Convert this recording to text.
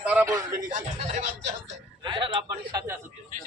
তারা বসবে নিচে। রাব্বানির সাথে আছে।